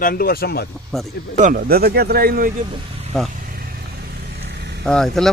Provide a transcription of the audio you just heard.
2 വർഷം മതി. മതി. ഇതുണ്ടോ? ഇതൊക്കെ എത്രയായി നോക്കിയപ്പോ? ആ, ഇതെല്ലാം.